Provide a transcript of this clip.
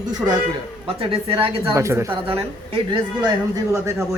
200 টাকা করে। বাচ্চা ড্রেস এর আগে যারা নিছেন তারা জানেন। এই ড্রেসগুলো এখন যেগুলো দেখাবো।